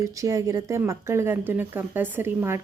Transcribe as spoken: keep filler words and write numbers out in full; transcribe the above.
ರುಚಿಯಾಗಿರುತ್ತೆ. ಮಕ್ಕಳಿಗಂತೂ ಕಂಪಲ್ಸರಿ ಮಾಡಿ.